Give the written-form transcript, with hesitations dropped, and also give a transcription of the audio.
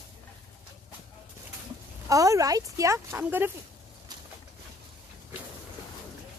All right, yeah, I'm gonna.